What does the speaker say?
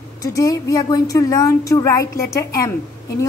Today we are going to learn to write letter M in your